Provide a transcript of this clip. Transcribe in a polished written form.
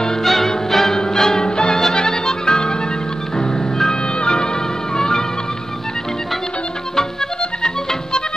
(no speech)